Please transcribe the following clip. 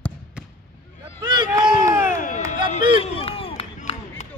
¡La Pitu! ¡La Pitu!